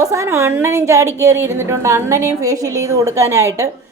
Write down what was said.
അവസാനം അണ്ണനും ചാടി കയറി ഇരുന്നിട്ടുണ്ട്, അണ്ണനെയും ഫേഷ്യൽ ചെയ്ത് കൊടുക്കാനായിട്ട്.